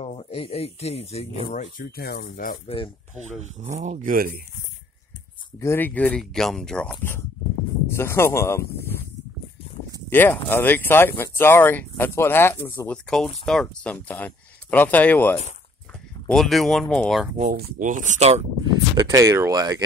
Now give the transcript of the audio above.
818, so you can go right through town and out there and pulled over. Oh, goody. Goody, goody gumdrops. So, yeah, the excitement. Sorry. That's what happens with cold starts sometimes. But I'll tell you what. We'll do one more. We'll start the tater wagon.